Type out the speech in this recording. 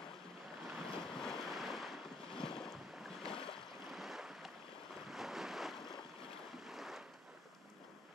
(no speech)